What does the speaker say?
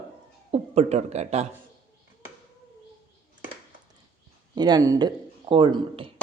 ഉപ്പിട്ട് കൊടുക്കാം കേട്ടോ. 2 കോഴിമുട്ട.